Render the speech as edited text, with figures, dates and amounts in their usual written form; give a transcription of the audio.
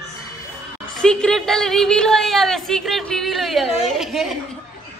Secret তাহলে reveal হয়ে যাবে, সিক্রেট রিভিল হয়ে যাবে।